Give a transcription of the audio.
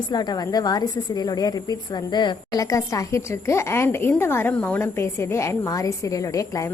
ஸ்லாட்டை வந்து வாரிசு சீரியலுடைய ரிப்பீட்ஸ் வந்து டெலிகாஸ்ட் ஆகிட்டு இருக்கு. அண்ட் இந்த வாரம் மௌனம் பேசியதே அண்ட் மாரி சீரியலுடைய கிளைமேக்ஸ்.